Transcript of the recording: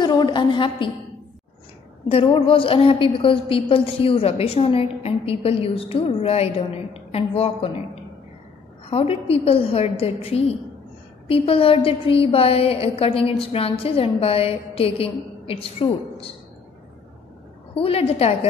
The road unhappy? The road was unhappy because people threw rubbish on it and people used to ride on it and walk on it. How did people hurt the tree? People hurt the tree by cutting its branches and by taking its fruits. Who let the tiger